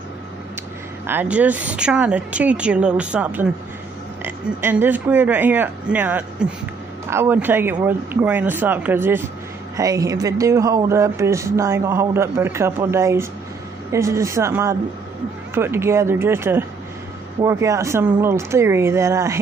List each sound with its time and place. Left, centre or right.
1.0 s speech: centre